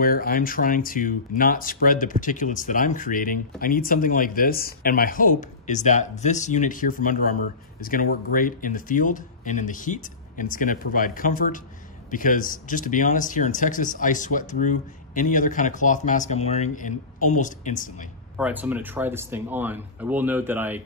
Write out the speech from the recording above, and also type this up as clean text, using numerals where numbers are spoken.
Where I'm trying to not spread the particulates that I'm creating, I need something like this. And my hope is that this unit here from UnderArmour is gonna work great in the field and in the heat, and it's gonna provide comfort because just to be honest, here in Texas, I sweat through any other kind of cloth mask I'm wearing and almost instantly. All right, so I'm gonna try this thing on. I will note that I